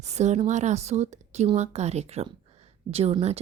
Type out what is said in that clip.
सणवार असोत किंवा कार्यक्रम, जेवणाच्या.